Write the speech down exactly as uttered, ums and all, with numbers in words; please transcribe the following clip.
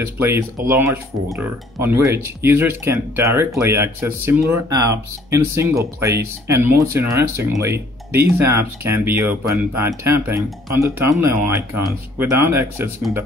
Displays a large folder on which users can directly access similar apps in a single place, and most interestingly, these apps can be opened by tapping on the thumbnail icons without accessing the